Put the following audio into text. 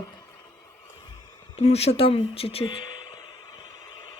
Тому що там чуть-чуть.